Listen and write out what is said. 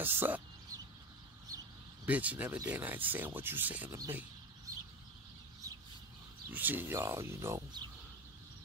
Ass up. Bitching every day and night saying what you saying to me. You see y'all, you know.